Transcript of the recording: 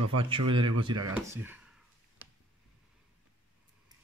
Lo faccio vedere così, ragazzi.